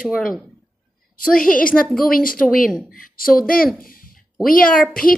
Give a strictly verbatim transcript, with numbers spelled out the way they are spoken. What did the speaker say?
World. So he is not going to win. So then, we are people.